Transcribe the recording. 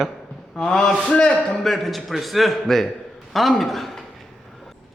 아, flat 덤벨 벤치프레스? 네. 안 합니다.